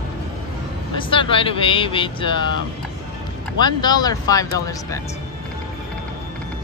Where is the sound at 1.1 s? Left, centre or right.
Centre.